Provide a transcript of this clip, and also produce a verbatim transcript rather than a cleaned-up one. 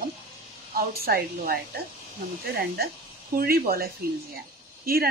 Out സൈഡിലുമായിട്ട് നമുക്ക് രണ്ട് കുഴി പോലെ ഫീൽ ചെയ്യാം. ഈ.